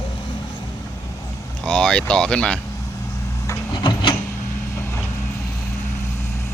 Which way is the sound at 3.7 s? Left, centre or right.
Left.